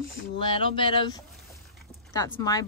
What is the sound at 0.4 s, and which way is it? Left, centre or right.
Speech, centre.